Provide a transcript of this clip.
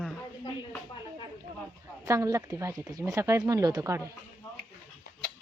चांगलं लागते भाजी त्याची. मी सकाळीच म्हणलं होतं काढून.